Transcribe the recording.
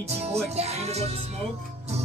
People that complain about the smoke.